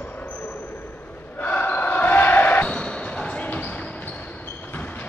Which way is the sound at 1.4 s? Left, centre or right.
Left.